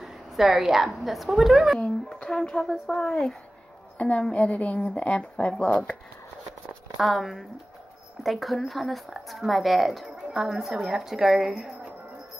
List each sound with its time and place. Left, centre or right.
0.0 s a woman's voice: centre
2.0 s speech: centre
7.0 s a woman's voice: centre